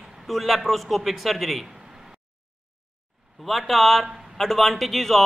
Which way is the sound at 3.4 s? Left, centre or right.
Centre.